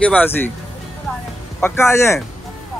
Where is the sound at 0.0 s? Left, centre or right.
Centre.